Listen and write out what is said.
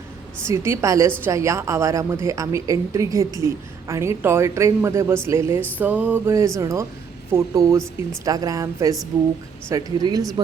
City पॅलेसच्या या आवारामध्ये आम्ही एंट्री घेतली आणि टॉय ट्रेनमध्ये बसलेले सगळेजण फोटोज, इंस्टाग्राम, फेसबुकसाठी रील्स.